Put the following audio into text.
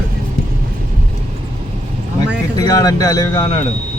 కిట్టిగాడంటే అలివి కానాడు.